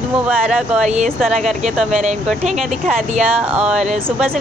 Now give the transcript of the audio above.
मुबारक। और ये इस तरह करके तो मैंने इनको ठेंगा दिखा दिया। और सुबह से।